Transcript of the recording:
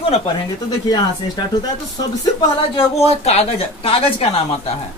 क्यों ना पढ़ेंगे। तो देखिए यहाँ से स्टार्ट होता है। तो सबसे पहला जो है वो है कागज, कागज का नाम आता है।